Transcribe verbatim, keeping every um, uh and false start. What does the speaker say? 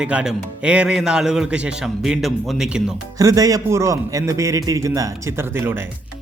കാടും ഏറെ നാളുകൾക്ക് ശേഷം വീണ്ടും ഒന്നിക്കുന്നു, ഹൃദയപൂർവ്വം എന്ന് പേരിട്ടിരിക്കുന്ന ചിത്രത്തിലൂടെ.